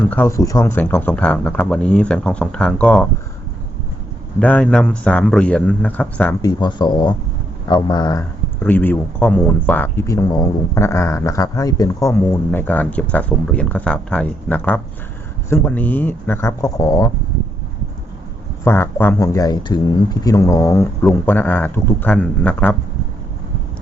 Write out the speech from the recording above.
เข้าสู่ช่องแสงทองสองทางนะครับ วันนี้แสงทองสองทางก็ได้นำ3เหรียญนะครับ3ปีพศ เอามารีวิวข้อมูลฝากพี่ๆน้องๆลุงพระอานะครับ ให้เป็นข้อมูลในการเก็บสะสมเหรียญกระสาบไทยนะครับ ซึ่งวันนี้นะครับก็ขอ ฝากความห่วงใยถึงพี่ๆน้องๆลุงป้าน้าอาทุกๆท่านนะครับ